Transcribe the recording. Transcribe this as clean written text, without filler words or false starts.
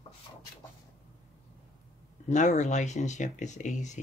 No relationship is easy.